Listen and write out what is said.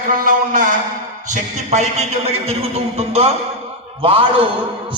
చక్రంలో ఉన్న శక్తి పైకి కిందకి తిరుగుతూ ఉంటుందో వాడు.